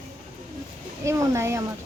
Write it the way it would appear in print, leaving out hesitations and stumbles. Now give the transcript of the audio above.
এমন নাই আমার।